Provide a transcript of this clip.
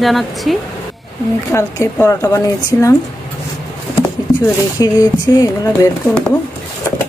জানাচ্ছি। আমি কালকে পরোটা বানিয়েছিলাম, কিছু রেখে দিয়েছি, এগুলো বের করব।